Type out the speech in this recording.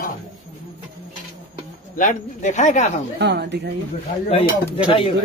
Light दिखाएगा हम? हाँ दिखाइए। दिखाइए।